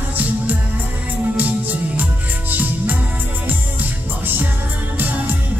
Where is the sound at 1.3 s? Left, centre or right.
Right.